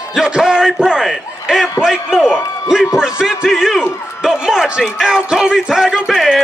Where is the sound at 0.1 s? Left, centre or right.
Centre.